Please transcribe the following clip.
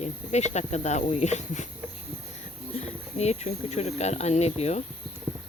5 dakika daha uyuyayım. Niye? Çünkü çocuklar anne diyor.